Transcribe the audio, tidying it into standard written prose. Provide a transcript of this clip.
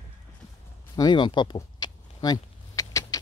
Na mi van, papu? Menj!